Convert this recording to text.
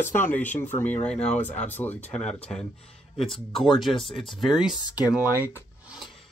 This foundation for me right now is absolutely 10 out of 10. It's gorgeous. It's very skin-like.